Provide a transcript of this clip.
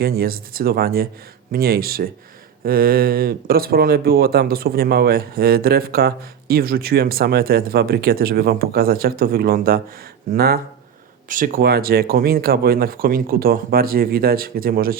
Jest zdecydowanie mniejszy. Rozpalone było tam dosłownie małe drewka i wrzuciłem same te dwa brykiety, żeby Wam pokazać, jak to wygląda na przykładzie kominka, bo jednak w kominku to bardziej widać, gdzie możecie.